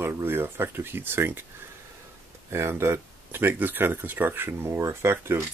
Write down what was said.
Not a really effective heat sink. And to make this kind of construction more effective,